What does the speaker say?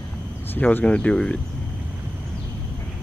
See how it's gonna deal with it.